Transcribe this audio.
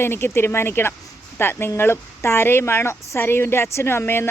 എനിക്ക് തീരുമാനിക്കണം, നിങ്ങളും താരയുമാണോ സരയുവിന്റെ അച്ഛനും അമ്മയെന്ന്.